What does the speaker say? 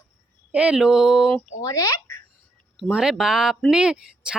Hello. और एक तुम्हारे बाप ने।